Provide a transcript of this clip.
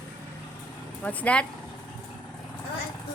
What's that?